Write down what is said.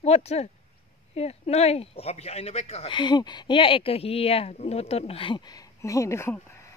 What? Hier, neu. Oh, habe ich eine weggehackt? Ja, Ecke hier. Nur dort. นี่ดู